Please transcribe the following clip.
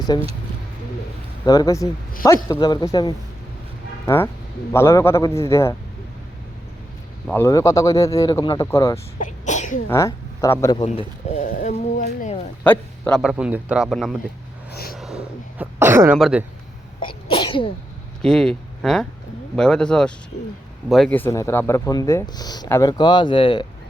আমি যাবার কইছি, হয় তোকে যাবার কইছি আমি। হ্যাঁ, ভালোভাবে কথা কইতেছি, দেখা ভালোভাবে কথা কইতে এরকম নাটক করস। হ্যাঁ, তোর আব্বারে ফোন দে। মোবাইল নেই আমার। হয়, তোর আব্বারে ফোন দে, তোর আব্বার নাম্বার দে, নাম্বার দে। কি? হ্যাঁ, ভয় পাইতেছস? ভয় কিছু নাই, তোর আব্বারে ফোন দে, আবার ক যে।